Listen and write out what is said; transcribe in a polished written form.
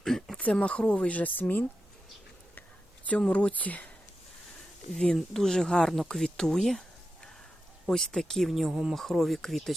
Це махровий жасмін. В цьому році він дуже гарно квітує. Ось такі в нього махрові квіточки.